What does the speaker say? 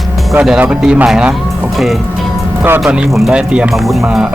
ก็เดี๋ยวเราไปตีใหม่นะ โอเค ก็ตอนนี้ผมได้เตรียมอาวุธมา